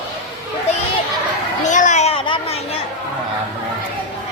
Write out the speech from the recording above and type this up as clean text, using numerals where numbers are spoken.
ตีนี่อะไรอ่ะ ด้านในเนี่ย อ่านดู